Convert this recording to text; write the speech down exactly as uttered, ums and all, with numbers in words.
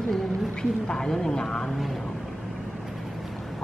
你偏大咗隻眼嘅又。